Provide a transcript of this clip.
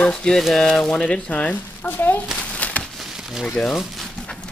Let's do it one at a time. Okay. There we go.